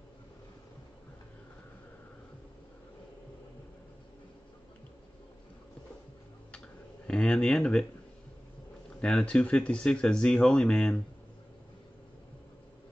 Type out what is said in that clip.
And the end of it. Down to 256 at Z Holy Man.